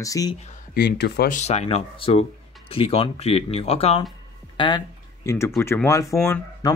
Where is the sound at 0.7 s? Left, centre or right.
Left.